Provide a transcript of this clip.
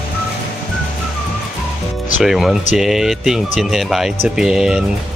所以我们决定今天来这边。